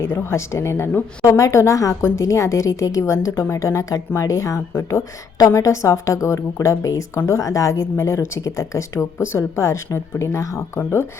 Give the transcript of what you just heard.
ಅಷ್ಟೇ ನಾನು ಟೊಮೆಟೊನ ಹಾಕೊತೀನಿ. ಅದೇ ರೀತಿಯಾಗಿ ಒಂದು ಟೊಮೆಟೊನ ಕಟ್ ಮಾಡಿ ಹಾಕ್ಬಿಟ್ಟು ಟೊಮೆಟೊ ಸಾಫ್ಟ್ ಆಗೋವರೆಗೂ ಕೂಡ ಬೇಯಿಸ್ಕೊಂಡು, ಅದಾಗಿದ್ಮೇಲೆ ರುಚಿಗೆ ತಕ್ಕಷ್ಟು ಉಪ್ಪು, ಸ್ವಲ್ಪ ಅರಿಶಿನದ ಪುಡಿನ ಹಾಕ್ಕೊಂಡು.